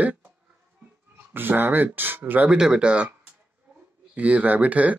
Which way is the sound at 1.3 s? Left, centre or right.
Right.